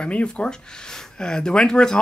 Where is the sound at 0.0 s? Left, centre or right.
Left.